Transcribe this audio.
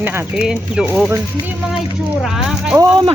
Natin doon. Hindi yung mga itsura. Kahit Oo.